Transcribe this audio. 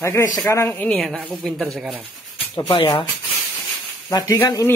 Nah Chris, sekarang ini anakku pinter sekarang. Coba ya. Tadi kan ini.